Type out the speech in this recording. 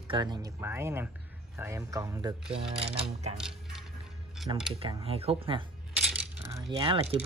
Kênh này Nhật Bãi anh em. Rồi em còn được 5 cần, 5 cây cần hai khúc ha. Giá là chỉ.